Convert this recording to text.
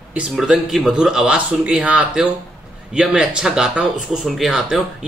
इस मृदंग की मधुर आवाज सुन के यहाँ आते हो, या मैं अच्छा गाता हूं उसको सुन के यहाँ आते हो?